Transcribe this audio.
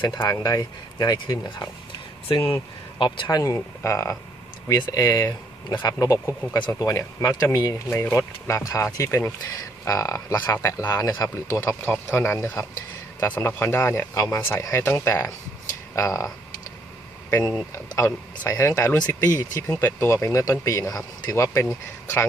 ส้นทางได้ง่ายขึ้นนะครับ ซึ่งออปชันVSA นะครับระบบควบคุมการทรงตัวเนี่ยมักจะมีในรถราคาที่เป็น ราคาแตะล้านนะครับ หรือตัวท็อปๆเท่านั้นนะครับ แต่สำหรับ Honda เนี่ยเอามาใส่ให้ตั้งแต่ เป็นเอาใส่ให้ตั้งแต่รุ่น City ที่เพิ่งเปิดตัวไปเมื่อต้นปีนะครับ ถือว่าเป็นครั้ง